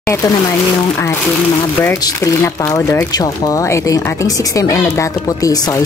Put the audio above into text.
Ito naman yung ating mga birch tree na powder choco. Ito yung ating 60 ml na Datu Puti soy.